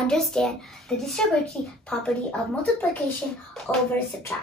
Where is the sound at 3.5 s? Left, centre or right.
Centre.